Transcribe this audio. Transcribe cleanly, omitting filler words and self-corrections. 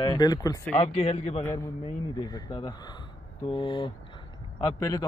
बिल्कुल सही। आपके हेल्प के बगैर मैं ही नहीं देख सकता था। तो आप पहले तो।